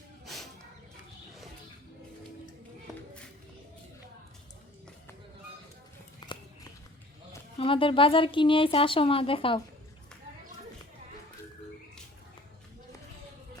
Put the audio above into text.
আমাদের বাজার কিনে আইছে, আসো মা দেখাও।